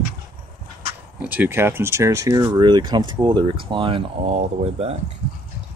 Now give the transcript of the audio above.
The two captain's chairs here, really comfortable. They recline all the way back.